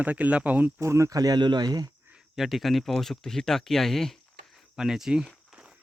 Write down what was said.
आता किल्ला पाहून पूर्ण खाली आलेलो आहे. या ठिकाणी पाहू शकतो, ही टाकी आहे पाण्याची.